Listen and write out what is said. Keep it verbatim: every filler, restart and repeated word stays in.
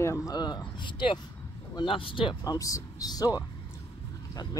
I'm uh, stiff. Well, not stiff. I'm sore. Got to